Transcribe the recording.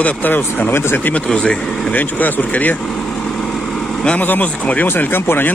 Adaptar a 90 centímetros de ancho cada surquería. Nada más vamos, como diríamos en el campo, arañando.